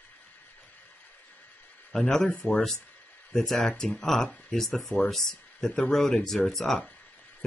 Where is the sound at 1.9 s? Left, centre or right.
Centre.